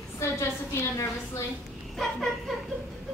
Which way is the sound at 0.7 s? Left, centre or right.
Left.